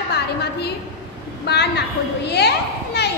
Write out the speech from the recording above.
બારીમાંથી બહાર નાખવો જોઈએ નહીં.